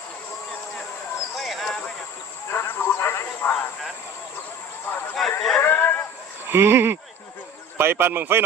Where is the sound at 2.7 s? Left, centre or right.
Left.